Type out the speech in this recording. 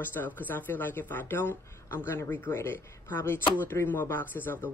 Stuff because I feel like if I don't, I'm gonna regret it. Probably 2 or 3 more boxes of the